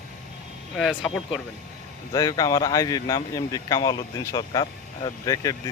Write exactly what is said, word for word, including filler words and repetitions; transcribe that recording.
Support করবেন। যাই হোক, আমার আইডির নাম এমডি কামাল উদ্দিন সরকার, ব্র্যাকেট।